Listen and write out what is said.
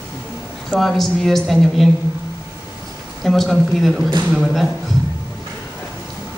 ¿Cómo habéis vivido este año? Bien. Hemos cumplido el objetivo, ¿verdad?